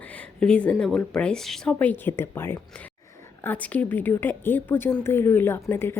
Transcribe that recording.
Reasonable price, সবাই খেতে পারে। আজকের ভিডিওটা এ পর্যন্তই রইল। আপনাদের।